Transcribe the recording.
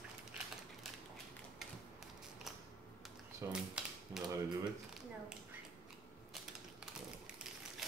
So, you know how to do it? No.